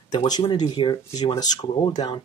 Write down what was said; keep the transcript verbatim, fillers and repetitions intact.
Then what you wanna do here is you wanna scroll down.